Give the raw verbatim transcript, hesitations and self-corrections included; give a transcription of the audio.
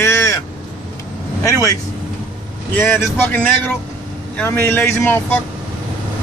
Yeah. Anyways, yeah, this fucking negro, you know what I mean, lazy motherfucker.